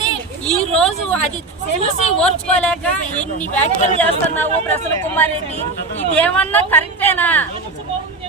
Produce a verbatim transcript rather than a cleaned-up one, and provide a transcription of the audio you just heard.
ఈ రోజు అది చూసి ఓర్చుకోలేక ఇన్ని వ్యాఖ్యలు చేస్తున్నావు ప్రసన్న కుమార్ రెడ్డి, ఇదేమన్నా కరెక్టేనా?